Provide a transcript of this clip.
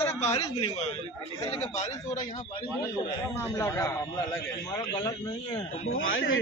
बारिश भी नहीं हुआ है, हर जगह बारिश हो रहा है, यहाँ बारिश नहीं हो रहा है। मामला का मामला अलग है, हमारा गलत नहीं है।